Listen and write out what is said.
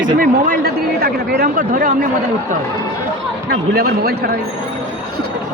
তুমি মোবাইলটার দিকে তাকিয়ে থাকো, এরকম করে ধরে আমনে মজা উঠতে হবে না, ভুলে আবার মোবাইল ছাড়া।